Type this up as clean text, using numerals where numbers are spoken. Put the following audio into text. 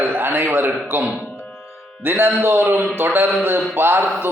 அனைவருக்கும் தினந்தோறும் தொடர்ந்து பார்த்து.